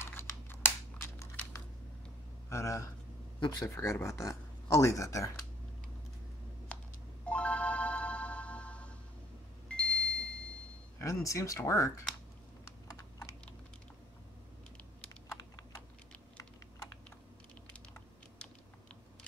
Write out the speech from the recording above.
But, oops, I forgot about that. I'll leave that there. Everything seems to work.